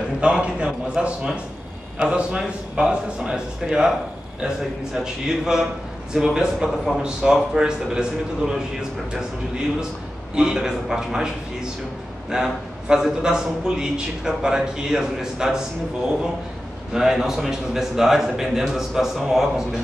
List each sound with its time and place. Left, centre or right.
0.2 s a man's voice: centre
10.3 s a man's voice: centre
16.9 s a man's voice: centre